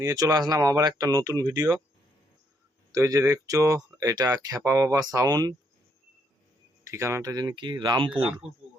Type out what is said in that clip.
নিয়ে চলে আসলাম আবার একটা নতুন ভিডিও। তো এই যে দেখছো, এটা খ্যাপা বাবা সাউন্ড, ঠিকানাটা জানি কি রামপুর।